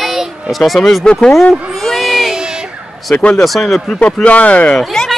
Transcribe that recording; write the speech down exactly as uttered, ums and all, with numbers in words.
Est-ce qu'on s'amuse beaucoup? Oui! C'est quoi le dessin le plus populaire?